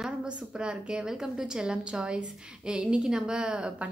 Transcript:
நான் ரொம்ப சூப்பராக இருக்கேன். Welcome to Chellam choice. இன்றைக்கி நம்ம பண்ண